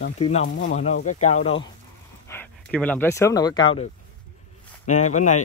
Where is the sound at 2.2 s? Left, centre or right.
Centre.